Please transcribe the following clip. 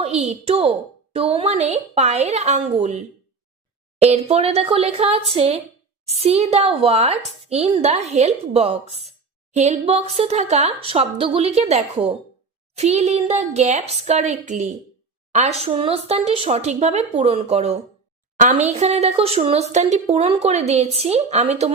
E, toe. Toe মানে পায়ের আঙ্গুল। এরপরে দেখো লেখা আছে, "See the words in the help box." Help বক্সে থাকা শব্দগুলিকে দেখো। Fill in the gaps correctly. আর শূন্যস্থানটি সঠিকভাবে পূরণ করো। আমি এখানে দেখো শূন্যস্থানটি পূরণ করে দিয়েছি। আমি তোমার।